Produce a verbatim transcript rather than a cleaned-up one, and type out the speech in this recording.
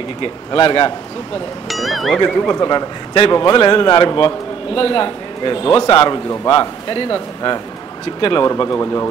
Kick நல்லா இருக்கா? Super. Okay, super சொல்றாங்க. சரி, இப்போ முதல்ல எதுல ஆரம்பிப்போம்? உங்கள் தான். தோசை ஆரம்பிச்சிருவோம்ப்பா. கறி தோசை. ஆ, சிக்கனில் ஒரு பக்கம் கொஞ்சம்.